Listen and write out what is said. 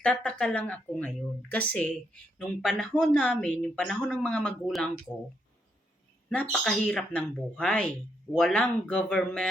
Tataka lang ako ngayon kasi nung panahon namin, yung panahon ng mga magulang ko, napakahirap ng buhay. Walang government.